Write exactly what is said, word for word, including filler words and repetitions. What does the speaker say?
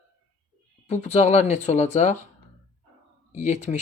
Bu bucaqlar neçə olacaq? yetmiş.